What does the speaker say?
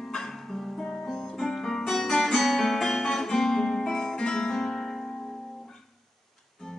(no speech)